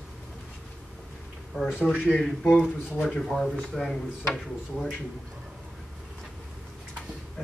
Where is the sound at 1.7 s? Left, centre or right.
Centre.